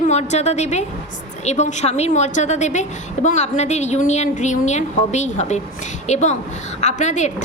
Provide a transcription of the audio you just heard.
মর্যাদা দেবে এবং স্বামীর মর্যাদা দেবে এবং আপনাদের ইউনিয়ন রিউনিয়ন হবেই হবে এবং আপনাদের।